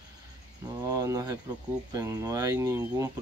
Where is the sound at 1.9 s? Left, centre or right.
Centre.